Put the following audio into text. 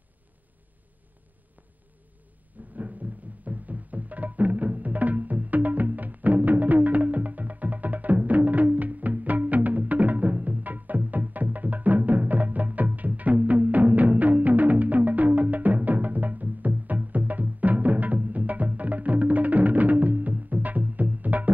(no speech)